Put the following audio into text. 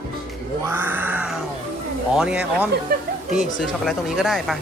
ว้าว อ๋อ นี่ไงออม นี่ซื้อช็อกโกแลตตรงนี้ก็ได้ไป